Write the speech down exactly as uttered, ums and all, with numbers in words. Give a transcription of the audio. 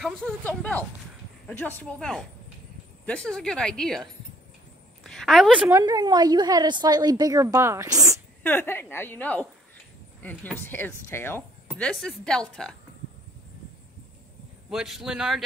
Comes with its own belt. Adjustable belt. This is a good idea. I was wondering why you had a slightly bigger box. Now you know. And here's his tail. This is Delta, which Leonardo